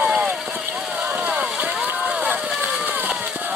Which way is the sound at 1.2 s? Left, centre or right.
Right.